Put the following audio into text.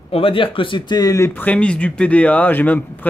On va dire que c'était les prémices du PDA, j'ai même